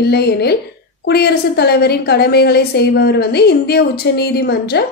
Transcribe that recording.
இல்லை எனில் குடியரசுத் தலைவரின் கடமைகளை செய்பவர் வந்து இந்திய உச்சநீதிமன்ற